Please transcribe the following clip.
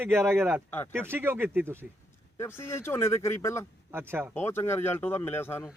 11 11 8۔ ٹپسی کیوں کیتی تسیں؟ ٹپسی ایہہ جھونے دے قریب پہلاں۔ بہت چنگا رزلٹ اوہدا ملیا سانوں۔